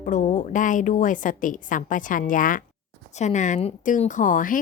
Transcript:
รู้ได้ด้วยสติสัมปชัญญะ ฉะนั้นจึงขอให้